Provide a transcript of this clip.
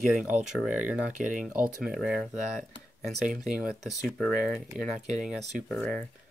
Getting ultra rare. You're not getting ultimate rare of that. And same thing with the super rare. You're not getting a super rare.